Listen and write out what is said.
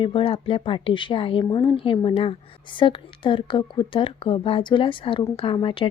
बळ आपल्या पाठीशी आहे म्हणून हे म्हणा. सगळे तर्क कुतर्क बाजूला सारून कामाच्या.